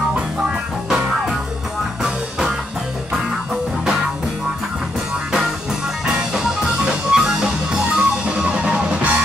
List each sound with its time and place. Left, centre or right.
2.0 s music: centre
6.1 s music: centre